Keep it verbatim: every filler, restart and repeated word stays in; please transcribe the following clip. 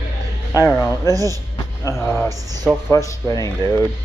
I don't know. This is uh, so frustrating, dude.